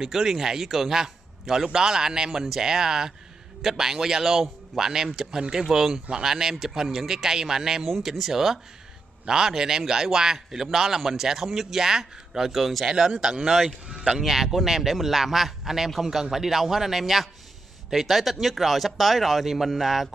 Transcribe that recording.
Thì cứ liên hệ với Cường ha. Rồi lúc đó là anh em mình sẽ kết bạn qua Zalo và anh em chụp hình cái vườn hoặc là anh em chụp hình những cái cây mà anh em muốn chỉnh sửa. Đó thì anh em gửi qua thì lúc đó là mình sẽ thống nhất giá, rồi Cường sẽ đến tận nơi, tận nhà của anh em để mình làm ha. Anh em không cần phải đi đâu hết anh em nha. Thì tới Tết nhất rồi, sắp tới rồi thì mình.